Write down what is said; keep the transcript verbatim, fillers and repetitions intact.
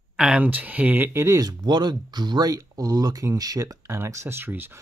And here it is. What a great looking ship and accessories.